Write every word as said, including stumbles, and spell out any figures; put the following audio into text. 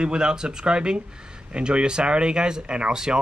Without subscribing. Enjoy your Saturday, guys, and I'll see y'all.